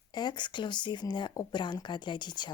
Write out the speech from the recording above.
Ekskluzywne ubranka dla dzieciaków.